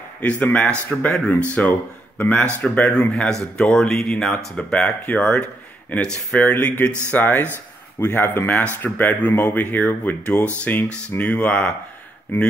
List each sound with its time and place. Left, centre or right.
0.2 s speech: left
3.3 s speech: centre
5.0 s speech: left